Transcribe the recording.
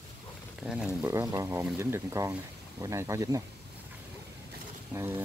Cái này bữa bờ hồ mình dính được con nè, bữa nay có dính không? Nay.